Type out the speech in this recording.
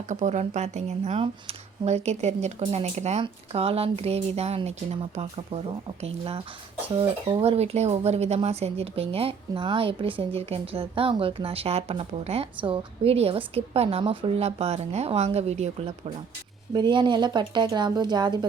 பார்க்க போகிறோன்னு பார்த்தீங்கன்னா, உங்களுக்கே தெரிஞ்சிருக்கும்னு நினைக்கிறேன். காளான் கிரேவி தான் இன்றைக்கி நம்ம பார்க்க போகிறோம். ஓகேங்களா? ஸோ ஒவ்வொரு வீட்லேயும் ஒவ்வொரு விதமாக செஞ்சுருப்பீங்க. நான் எப்படி செஞ்சுருக்கேன்றது தான் உங்களுக்கு நான் ஷேர் பண்ண போகிறேன். ஸோ வீடியோவை ஸ்கிப் பண்ணாமல் ஃபுல்லாக பாருங்கள். வாங்க வீடியோக்குள்ளே போகலாம். பிரியாணியெல்லாம் பட்டை, கிராம்பு, ஜாதி.